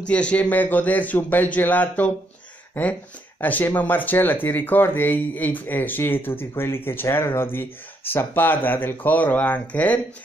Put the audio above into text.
Tutti assieme a goderci un bel gelato, eh? Assieme a Marcella, ti ricordi? Sì, tutti quelli che c'erano di Sappada, del coro anche.